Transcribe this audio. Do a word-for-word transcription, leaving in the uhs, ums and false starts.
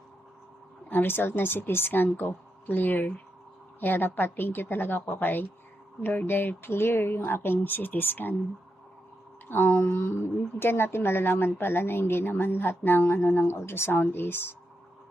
Ang result ng C T scan ko, clear. Kaya dapat thank you talaga ako kay Lord dahil clear yung aking C T scan. Um, diyan natin malalaman pala na hindi naman lahat ng ano ng ultrasound is.